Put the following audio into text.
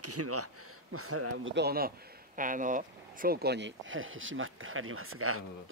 きいのはまだ向こうの倉庫にしまってありますが。